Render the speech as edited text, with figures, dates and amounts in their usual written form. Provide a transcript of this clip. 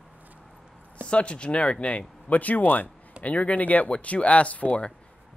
Such a generic name, but you won, and you're going to get what you asked for.